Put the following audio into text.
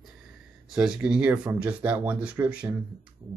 So as you can hear from just that one description,